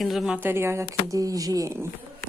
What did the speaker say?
Nos materiais aqui de higiene.